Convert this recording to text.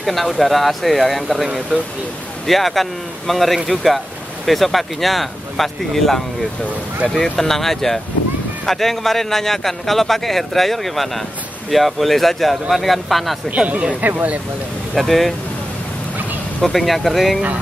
Kena udara AC ya yang kering itu, dia akan mengering juga. Besok paginya pasti hilang gitu. Jadi tenang aja. Ada yang kemarin nanyakan kalau pakai hair dryer gimana? Ya boleh saja, cuman kan panas kan. Boleh, boleh. Jadi kupingnya kering.